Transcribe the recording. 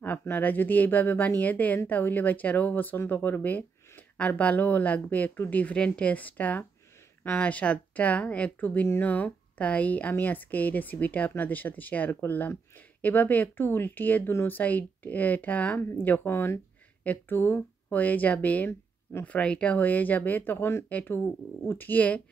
আপনারা যদি এইভাবে বানিয়ে দেন তাহলে বাচ্চারাও পছন্দ করবে আর ভালোও লাগবে। একটু ডিফারেন্ট টেস্টটা, স্বাদটা একটু ভিন্ন, তাই আমি আজকে এই রেসিপিটা আপনাদের সাথে শেয়ার করলাম। এভাবে একটু উল্টিয়ে দুনো সাইডটা যখন একটু হয়ে যাবে, ফ্রাইটা হয়ে যাবে, তখন একটু উঠিয়ে।